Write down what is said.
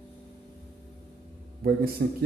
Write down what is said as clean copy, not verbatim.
Pral gen senkyèm.